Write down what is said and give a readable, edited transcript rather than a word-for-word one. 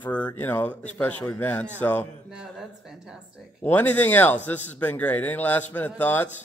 For, you know, special events. Yeah. So no, that's fantastic. Well, anything else? This has been great. Any last minute thoughts?